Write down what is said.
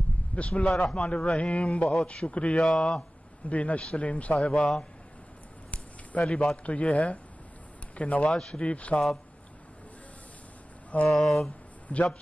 बिस्मिल्लाहिर्रहमानिर्रहीम। बहुत शुक्रिया बीनश सलीम साहिबा। पहली बात तो ये है कि नवाज़ शरीफ साहब जब